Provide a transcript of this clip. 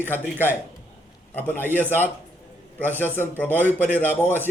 खात्री काय? आपण IAS आहात, प्रशासन प्रभावीपणे राबावं अशी.